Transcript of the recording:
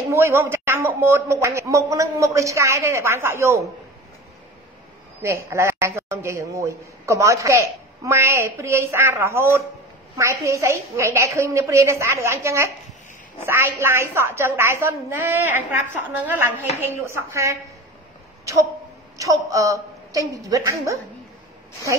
មួយហ្មងចាំមុខម៉ូតមុខបាញ់មុខហ្នឹងមុខដូចឆ្កែទេតែបានសក់យោងនេះឥឡូវអញសូមនិយាយរឿងមួយកុំឲ្យថែម៉ែព្រាយស្អាតរហូតម៉ែព្រាយស្អីថ្ងៃដែរឃើញគ្នាព្រាយដែរស្អាតដូចអញចឹងហ៎ស្អែកឡាយសក់ចឹងដែរសិនណែអញប្រាប់សក់ហ្នឹងឡើងហេងហេងលក់សក់ថាឈប់ឈប់អឺចេញពីជីវិតអញមើល។